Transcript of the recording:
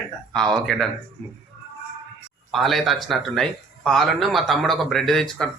Okay done. పాలైతే వచ్చినట్టున్నాయి. పాలను మా తమ్ముడు ఒక బ్రెడ్ తెచ్చుకొని.